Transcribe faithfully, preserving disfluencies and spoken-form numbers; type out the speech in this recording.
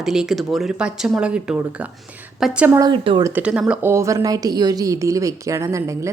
അതിലേക്ക് ഇതുപോലൊരു പച്ചമുളക് ഇട്ട് കൊടുക്കുക. പച്ചമുളക് ഇട്ട് കൊടുത്തിട്ട് നമ്മൾ ഓവർനൈറ്റ് ഈ ഒരു രീതിയിൽ വെക്കുകയാണെന്നുണ്ടെങ്കിൽ.